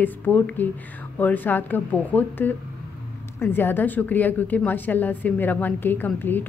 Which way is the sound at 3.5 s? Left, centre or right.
Left.